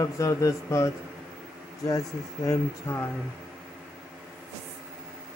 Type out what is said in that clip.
Episode this part just the same time.